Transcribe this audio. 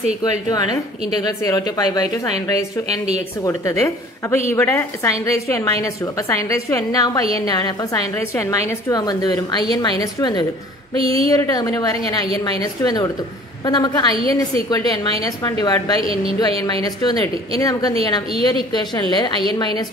Equal to ആണ് integral 0 to pi by 2 sine raise to n dx കൊടുത്തത്. അപ്പോൾ ഇവിടെ sine raise to n minus 2, അപ്പോൾ sine raise to N ആകുമ്പോൾ I N ആണ്. അപ്പോൾ sine raise to n minus 2 ആകുമ്പോൾ എന്ത് വരും? I N minus 2 എന്ന് വരും. അപ്പോൾ ഈ ഒരു ടേമിന് പകരം ഞാൻ I N minus 2 എന്ന് കൊടുത്തു. അപ്പോൾ നമുക്ക് I n is equal to n minus 1 divide by n into I n minus 2 എന്ന് കിട്ടി. ഇനി നമുക്ക് എന്ത് ചെയ്യണം? ഈ ഒരു ഇക്വേഷനിൽ I N minus